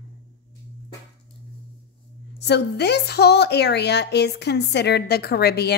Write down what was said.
So this whole area is considered the Caribbean.